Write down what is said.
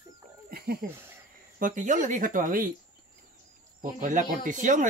Porque yo le dije todavía, porque la condición.